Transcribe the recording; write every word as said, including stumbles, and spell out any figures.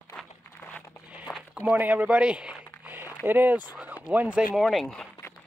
Good morning, everybody. It is Wednesday morning.